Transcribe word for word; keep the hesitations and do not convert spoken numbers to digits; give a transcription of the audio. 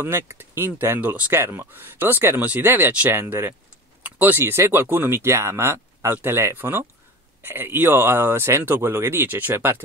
Connect intendo lo schermo. Lo schermo si deve accendere, così se qualcuno mi chiama al telefono, eh, io uh, sento quello che dice, cioè parte.